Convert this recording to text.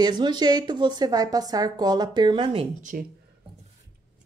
Mesmo jeito, você vai passar cola permanente.